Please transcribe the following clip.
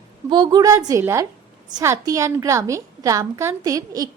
বগুড়া জেলার ছাতিয়ান গ্রামে রামকান্তের একটি